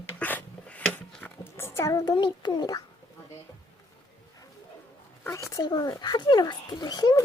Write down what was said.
진짜로 너무 이쁩니다. 아, 진짜 이거 사진으로 봤을 때 이거 실물.